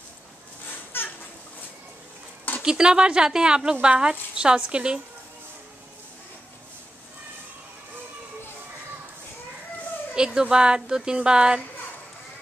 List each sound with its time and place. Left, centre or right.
0.9 s a sound: left
2.6 s speech: centre
10.1 s speech: centre